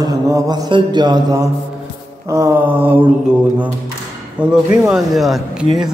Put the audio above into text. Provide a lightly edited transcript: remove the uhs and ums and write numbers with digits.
Una passeggiata a Ordona. Quando prima della chiesa.